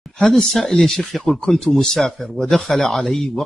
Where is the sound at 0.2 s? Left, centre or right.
Centre.